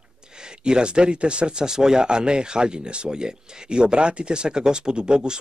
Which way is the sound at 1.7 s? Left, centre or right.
Right.